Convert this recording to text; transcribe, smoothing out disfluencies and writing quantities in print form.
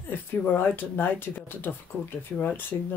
If you were out at night, you got a duffle coat. If you were out signalling.